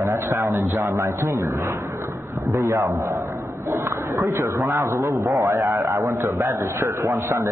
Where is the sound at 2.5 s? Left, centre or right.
Right.